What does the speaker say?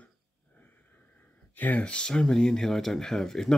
Yeah, so many in here I don't have. If